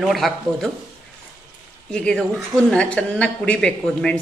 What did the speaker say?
ನೋಡಿ ಹಾಕ್ಬೋದು. ಈಗ ಇದು ಉಪ್ಪನ್ನ ಚೆನ್ನಾಗಿ ಕುಡಿಬೇಕು. ಅದು.